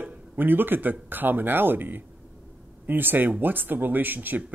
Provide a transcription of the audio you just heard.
When you look at the commonality, and you say, what's the relationship